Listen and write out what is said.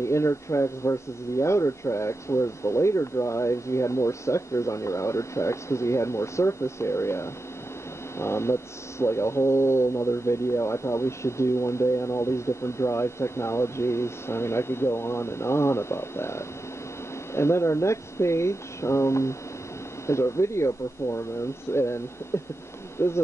The inner tracks versus the outer tracks, whereas the later drives, you had more sectors on your outer tracks because you had more surface area. That's like a whole another video I probably should do one day on all these different drive technologies. I mean, I could go on and on about that. And then our next page is our video performance, and this